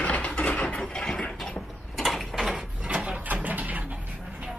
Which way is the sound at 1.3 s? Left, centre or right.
Centre.